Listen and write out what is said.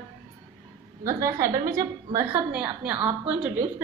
ग़ज़वा खैबर में जब मरहब ने अपने आप को इंट्रोड्यूस।